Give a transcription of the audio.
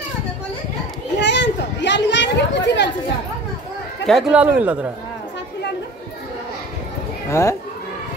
क्या किलो आलू मिलता तोरा? 7 किलो आलू। हैं?